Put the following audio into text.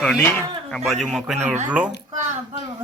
કઢી, આ બાજુ મકાઈનો રોટલો.